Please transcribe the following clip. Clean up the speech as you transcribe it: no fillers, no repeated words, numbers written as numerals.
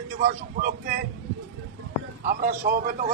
দিবস উপলক্ষে আমরা সমবেত।